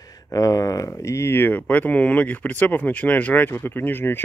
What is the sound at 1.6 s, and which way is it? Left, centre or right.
Speech, left.